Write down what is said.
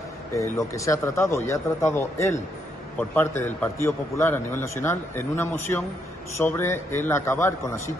Lo que se ha tratado y ha tratado él por parte del Partido Popular a nivel nacional en una moción sobre el acabar con la